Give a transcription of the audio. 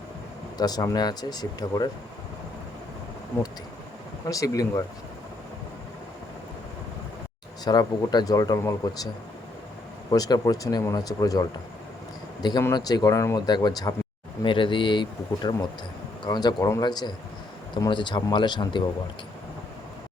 তার সামনে আছে শিব ঠাকুরের মূর্তি, মানে শিবলিঙ্গ আর কি। সারা পুকুরটা জল টলমল করছে, পরিষ্কার পরিচ্ছন্ন মনে হচ্ছে পুরো জলটা। দেখে মনে হচ্ছে এই গরমের মধ্যে একবার ঝাঁপ মেরে দিই এই পুকুরটার মধ্যে, কারণ যা গরম লাগছে তো মনে হচ্ছে ঝাঁপ মারলে শান্তি পাবো আর কি।